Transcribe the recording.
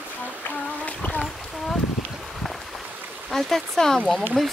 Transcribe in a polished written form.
Altezza uomo, come